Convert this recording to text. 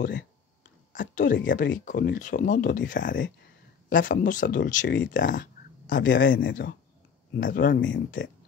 Attore che aprì con il suo modo di fare la famosa Dolce Vita a Via Veneto, naturalmente.